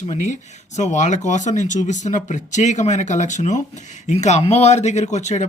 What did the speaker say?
అని. సో వాళ్ళ కోసం నేను చూపిస్తున్న ప్రత్యేకమైన కలెక్షను. ఇంకా అమ్మవారి దగ్గరికి వచ్చేటప్పుడు.